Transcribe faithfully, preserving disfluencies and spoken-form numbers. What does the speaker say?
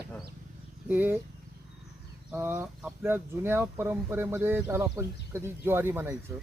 हे अं, आपल्या जुन्या परंपरेमध्ये त्याला आपण कधी ज्वारी म्हणायचं.